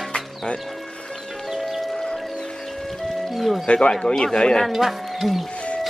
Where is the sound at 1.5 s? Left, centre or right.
Centre.